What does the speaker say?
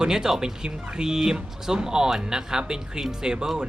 ตัวนี้จะออกเป็นครีมครีมส้มอ่อนนะครับ เป็นครีม sable.